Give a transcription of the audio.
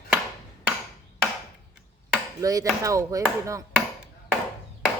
เลยแต่เช้าเฮ้ยพี่น้อง